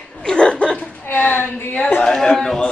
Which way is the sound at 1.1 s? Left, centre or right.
Left.